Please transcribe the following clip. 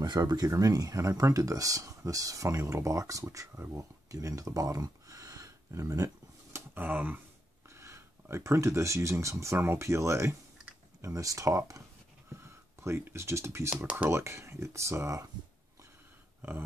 My Fabrikator Mini, and I printed this funny little box, which I will get into the bottom in a minute. I printed this using some thermal PLA, and this top plate is just a piece of acrylic. It's